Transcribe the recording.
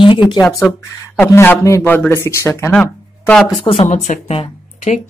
है, क्योंकि आप सब अपने आप में एक बहुत बड़े शिक्षक है ना, तो आप इसको समझ सकते हैं, ठीक।